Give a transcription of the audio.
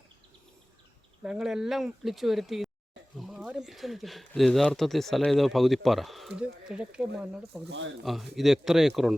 ഞങ്ങളെല്ലാം വിളിച്ചു വരുത്തി. നമ്മളാരും പിടിച്ചു നിൽക്കത്തില്ല. ഇത് യഥാർത്ഥത്തിൽ സ്ഥലം ഇത് പകുതിപ്പാറ. ഇത് കിഴക്കേ മാനാട് പകുതി. ഇത് എത്ര ഏക്കറുണ്ട്?